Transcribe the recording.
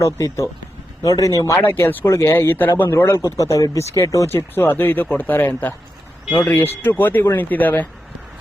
ಹೋಗ್ತಿತ್ತು. ನೋಡ್ರಿ, ನೀವು ಮಾಡೋ ಕೆಲ್ಸಗಳಿಗೆ ಈ ತರ ಬಂದು ರೋಡಲ್ಲಿ ಕುತ್ಕೋತವೆ. ಬಿಸ್ಕೆಟು, ಚಿಪ್ಸು, ಅದು ಇದು ಕೊಡ್ತಾರೆ ಅಂತ. ನೋಡ್ರಿ, ಎಷ್ಟು ಕೋತಿಗಳು ನಿಂತಿದಾವೆ.